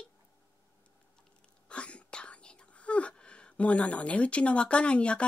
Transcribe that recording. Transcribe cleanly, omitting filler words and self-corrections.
本当にな、ものの値打ちのわからんやか。